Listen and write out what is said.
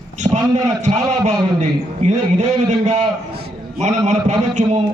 స్పందన చాలా బాగుంది. ఇదే విధంగా మన ప్రభుత్వము.